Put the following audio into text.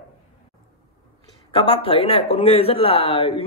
Các bác thấy này, con nghê rất là.